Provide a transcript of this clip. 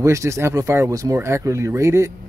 Wish this amplifier was more accurately rated.